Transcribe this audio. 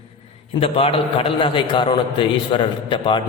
இந்த பாடல் கடல் நாகை காரோணத்து ஈஸ்வரர்கிட்ட பாடின.